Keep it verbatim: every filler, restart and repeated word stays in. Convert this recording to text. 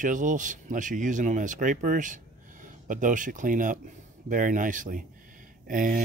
Chisels, unless you're using them as scrapers, but those should clean up very nicely. And